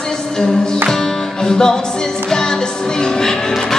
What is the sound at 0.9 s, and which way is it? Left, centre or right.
Music, centre.